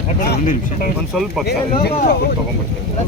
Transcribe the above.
ಒಂದು ಸ್ವಲ್ಪ ತಗೊಂಡ್ಬರ್ತೀನಿ.